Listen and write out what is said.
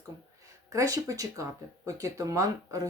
Краще почекати, поки туман.